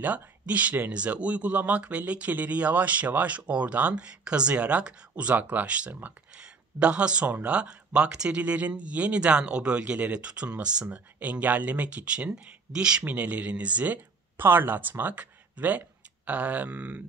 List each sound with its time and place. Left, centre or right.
0.0 s speech: centre